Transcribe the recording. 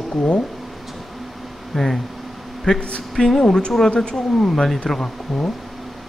네. 백스핀이 오른쪽으로 하다 조금 많이 들어갔고.